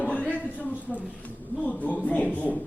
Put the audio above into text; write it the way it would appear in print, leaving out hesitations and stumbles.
Довіряєте цьому складу суду. Ну, Двом.